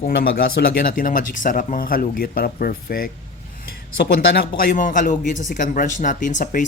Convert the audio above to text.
Kung namaga. So lagyan natin ng Magic Sarap, mga kalugit, para perfect. So punta na po kayo, mga kalugit, sa second branch natin sa Phase